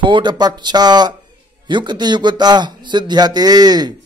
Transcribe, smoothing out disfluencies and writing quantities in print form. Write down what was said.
पक्ष युक्तियुक्तः सिद्ध्यति।